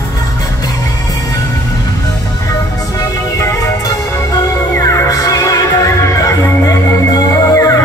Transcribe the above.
한치의 틈도 없이 갈 거야 내 맘도.